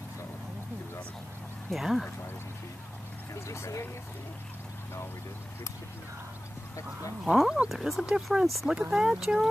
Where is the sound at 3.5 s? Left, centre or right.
Left.